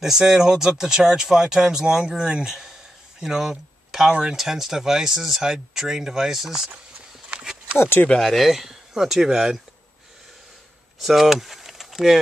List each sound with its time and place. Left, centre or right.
0.0 s speech: centre
4.1 s speech: centre
4.4 s speech: centre
7.3 s a sound: centre
8.2 s speech: centre
11.0 s speech: centre